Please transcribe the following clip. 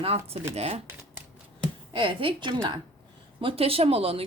Attı bile. Evet, ilk cümlen. Muhteşem olanı.